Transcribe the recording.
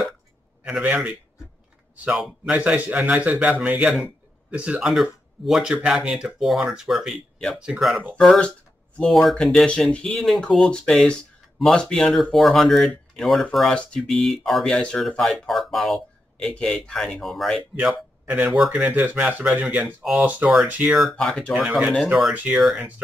And a vanity. So nice size bathroom. And again, this is under what you're packing into 400 square feet. Yep. It's incredible. First floor conditioned, heated and cooled space must be under 400 in order for us to be RVI certified park model, aka tiny home, right? Yep. And then working into this master bedroom, again, all storage here. Pocket door coming in. Storage here and